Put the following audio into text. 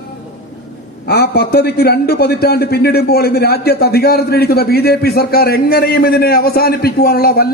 ആ പദ്ധതിക്ക് 2 പതിറ്റാണ്ട് പിന്നിടുമ്പോൾ ഇന്ന് രാജ്യത്ത് അധികാരത്തിലിരിക്കുന്ന BJP സർക്കാർ എങ്ങനെയും ഇതിനെ അവസാനിപ്പിക്കുവാനുള്ള.